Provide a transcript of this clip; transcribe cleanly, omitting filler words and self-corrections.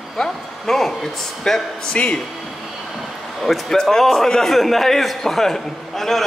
What? No, it's Pepsi. Oh, it's oh, that's a nice pun. I know,